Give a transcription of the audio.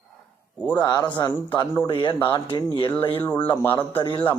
ஒரு அரசன் தன்னுடைய நாட்டின் எல்லையில் உள்ள மரத்தடியில்.